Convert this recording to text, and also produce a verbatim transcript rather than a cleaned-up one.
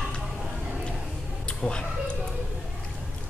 Wah.